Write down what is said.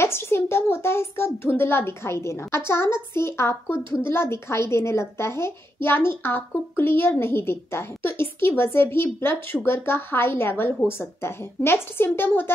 Next symptom होता है इसका धुंधला दिखाई देना। अचानक से आपको धुंधला दिखाई देने लगता है, यानी आपको क्लियर नहीं दिखता है, तो इसकी वजह भी ब्लड शुगर का हाई लेवल हो सकता है। नेक्स्ट सिम्टम होता